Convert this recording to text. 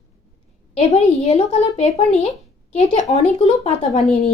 এবারে yellow colour paper নিয়ে কেটে অনেকগুলো পাতা বানিয়ে নিয়ে।